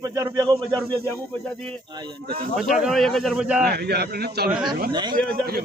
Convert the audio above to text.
50 રૂપિયા કહું, 50 રૂપિયા ત્યાં કહું, 50 50 કરો, 1050, 2000.